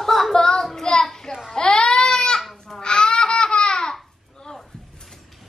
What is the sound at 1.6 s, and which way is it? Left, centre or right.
Baby cry, centre.